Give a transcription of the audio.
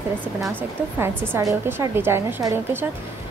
तरह से बना सकते हो फैंसी साड़ियों के साथ, डिजाइनर साड़ियों के साथ।